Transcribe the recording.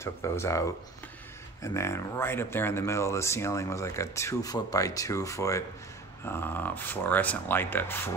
Took those out. And then right up there in the middle of the ceiling was like a 2 foot by 2 foot fluorescent light that